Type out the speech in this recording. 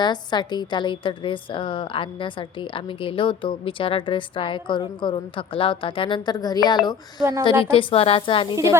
त्यासाठी त्याला इथं ड्रेस आणण्यासाठी आम्ही गेलो होतो. बिचारा ड्रेस ट्राय करून करून थकला होता. त्यानंतर घरी आलो तर इथे स्वराचं आणि त्या.